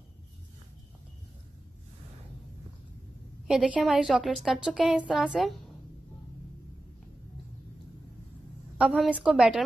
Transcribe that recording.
ये देखिए हमारी चॉकलेट्स कट चुके हैं इस तरह से। अब हम इसको बैटर